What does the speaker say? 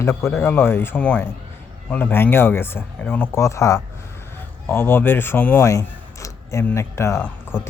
পড়ে গেল এই সময়, মানে ভেঙ্গেও গেছে। এটা কোনো কথা? অভাবের সময় এমন একটা ক্ষতি।